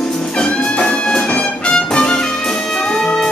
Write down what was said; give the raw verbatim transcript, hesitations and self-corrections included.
(no speech)